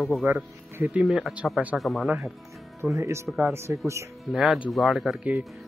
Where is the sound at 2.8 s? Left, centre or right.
Right.